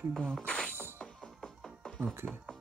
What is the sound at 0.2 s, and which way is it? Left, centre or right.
Speech, left.